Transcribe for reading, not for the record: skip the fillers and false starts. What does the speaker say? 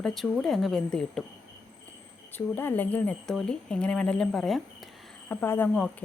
ചൂട അങ്ങ് വെന്ത് കിട്ടും. ചൂട അല്ലെങ്കിൽ നെത്തോലി എങ്ങനെ വേണമെങ്കിലും പറയാം. അപ്പോൾ അതങ്ങ് ഓക്കെ.